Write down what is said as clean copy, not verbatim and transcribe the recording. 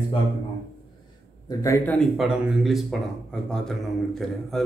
பார்க்கணும். இந்த டைட்டானிக் படம், இங்கிலீஷ் படம், அது பார்த்துருந்தா உங்களுக்கு தெரியும். அது.